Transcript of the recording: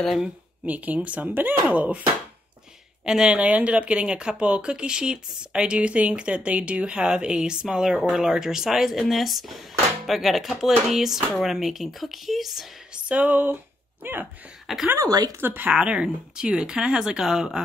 I'm making some banana loaf. And then I ended up getting a couple cookie sheets. I do think that they do have a smaller or larger size in this, but I got a couple of these for when I'm making cookies. So yeah, I kind of liked the pattern too. It kind of has like a